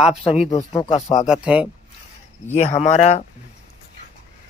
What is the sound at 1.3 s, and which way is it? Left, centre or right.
Speech, centre.